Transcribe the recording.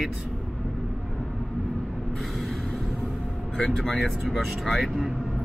Könnte man jetzt drüber streiten.